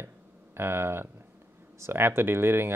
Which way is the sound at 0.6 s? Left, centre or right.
Right.